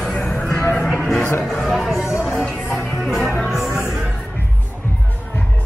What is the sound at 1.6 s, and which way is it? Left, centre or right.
Speech, centre.